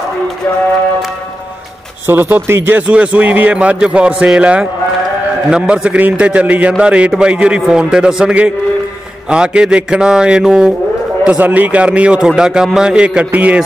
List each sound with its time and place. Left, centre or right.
2.0 s speech: right
2.9 s a man's voice: centre
11.2 s a man's voice: right